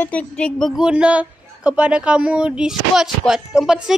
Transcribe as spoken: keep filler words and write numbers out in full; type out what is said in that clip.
Taktik berguna kepada kamu di squad-squad. Empat.